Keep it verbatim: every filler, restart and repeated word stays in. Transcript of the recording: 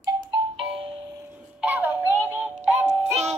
Hello, baby. Let's sing.